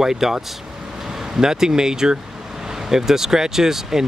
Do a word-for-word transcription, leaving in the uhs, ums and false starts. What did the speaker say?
White dots, nothing major. If the scratches and